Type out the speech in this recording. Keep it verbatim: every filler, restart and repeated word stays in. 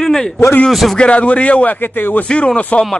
War Yuusuf Garaad weriye waa ka tegey, wasiiruuna soo maray.